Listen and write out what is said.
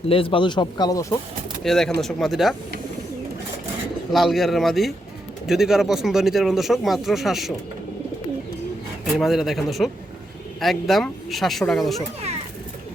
লেজ বাজু সব কালো দর্শক। এই দেখেন দর্শক মাদিটা লাল গিয়ারের মাদি। যদি কারো পছন্দ নিতে পারবেন দর্শক, মাত্র 700। এই মাদিটা দেখেন দর্শক, একদম 700 টাকা দর্শক।